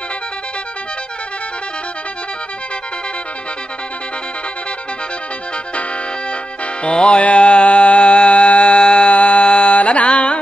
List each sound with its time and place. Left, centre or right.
6.8 s music: left